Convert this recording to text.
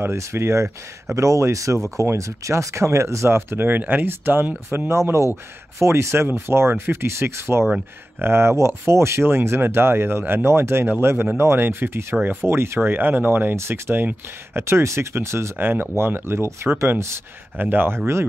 Of this video, but all these silver coins have just come out this afternoon, and he's done phenomenal. 47 florin, 56 florin, 4 shillings in a day, a 1911, a 1953, a 43 and a 1916, a 2 sixpences and 1 little threepence. And I really,